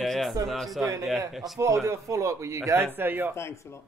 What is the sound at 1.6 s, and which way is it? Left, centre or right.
Speech, right.